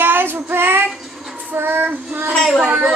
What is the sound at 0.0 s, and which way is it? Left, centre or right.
Child singing, right.